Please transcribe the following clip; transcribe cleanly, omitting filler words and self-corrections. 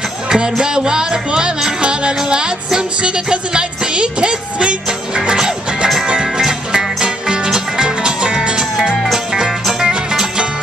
But red water boiling hot and I'll add some sugar 'cause he likes to eat cake sweet.